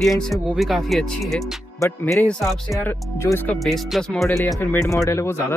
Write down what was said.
है वो भी काफ़ी अच्छी है, बट मेरे हिसाब से यार जो इसका base plus model है या फिर मिड मॉडल है वो ज़्यादा।